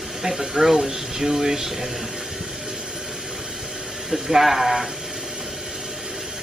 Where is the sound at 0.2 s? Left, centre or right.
Centre.